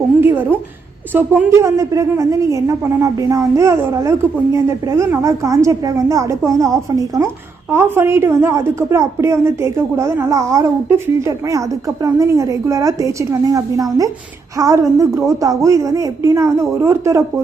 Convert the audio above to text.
பொங்கி வரும். ஸோ பொங்கி வந்த பிறகு வந்து நீங்கள் என்ன பண்ணணும் அப்படின்னா வந்து அது ஓரளவுக்கு பொங்கி வந்த பிறகு நல்லா காஞ்ச பிறகு வந்து அடுப்பை வந்து ஆஃப் பண்ணிக்கணும். ஆஃப் பண்ணிவிட்டு வந்து அதுக்கப்புறம் அப்படியே வந்து தேய்க்கக்கூடாது. நல்லா ஆற விட்டு ஃபில்டர் பண்ணி அதுக்கப்புறம் வந்து நீங்கள் ரெகுலராக தேய்ச்சிட்டு வந்தீங்க அப்படின்னா வந்து ஹேர் வந்து க்ரோத் ஆகும். இது வந்து எப்படின்னா வந்து ஒரு ஒருத்தரை.